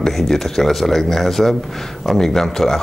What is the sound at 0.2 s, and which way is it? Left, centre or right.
Speech, centre.